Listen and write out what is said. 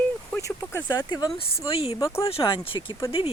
Хочу показати вам свої баклажанчики. Подивіться.